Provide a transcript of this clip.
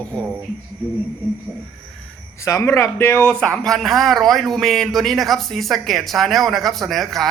โห Keeps Villian in play. สำหรับเดล 3,500 ลูเมนตัวนี้นะครับสีสะเกตชาแนลนะครับ เสนอขาย